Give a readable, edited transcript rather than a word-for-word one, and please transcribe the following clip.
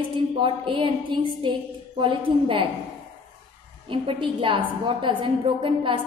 In pot A and things take polythene bag, empty glass bottles and broken plastic.